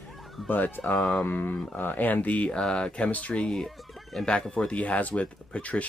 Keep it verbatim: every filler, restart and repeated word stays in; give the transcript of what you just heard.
But, um, uh, and the uh, chemistry and back and forth he has with Patricia.